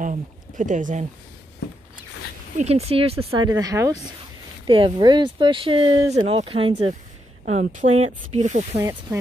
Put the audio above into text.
put those in. You can see here's the side of the house. They have rose bushes and all kinds of plants, beautiful plants planted.